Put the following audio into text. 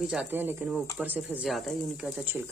भी जाते हैं, लेकिन वो ऊपर से फिर ज्यादा ही उनका जो छिलका।